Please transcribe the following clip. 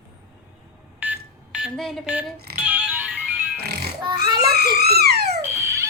എന്താ അതിന്റെ പേര്? Hello Kitty.